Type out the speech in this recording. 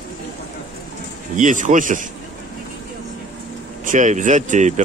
Есть хочешь? Чай взять тебе?